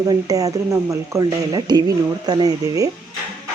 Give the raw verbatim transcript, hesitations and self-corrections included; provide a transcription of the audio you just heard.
ಗಂಟೆ ಆದರೂ ನಾವು ಮಲ್ಕೊಂಡೇ ಇಲ್ಲ, ಟಿ ವಿ ನೋಡ್ತಾನೇ ಇದ್ದೀವಿ.